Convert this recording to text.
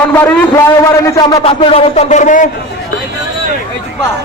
ধনবাড়ি ফ্লাইওভারের নিচে আমরা 5 মিনিট অবস্থান করবো।